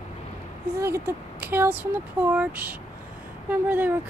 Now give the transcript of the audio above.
Look at the kales from the porch. Remember they were